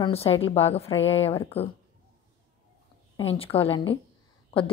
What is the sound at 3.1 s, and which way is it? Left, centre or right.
Speech, left.